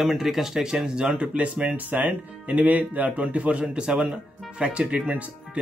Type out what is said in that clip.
Ligament reconstructions, joint replacements, and anyway the 24/7 fracture treatments.